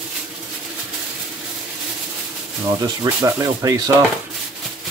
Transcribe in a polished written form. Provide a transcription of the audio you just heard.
And I'll just rip that little piece off.